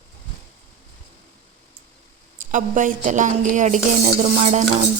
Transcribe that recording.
ಹಬ್ಬ ಐತಲ್ಲ, ಹಂಗೆ ಅಡುಗೆ ಏನಾದರೂ ಮಾಡೋಣ ಅಂತ.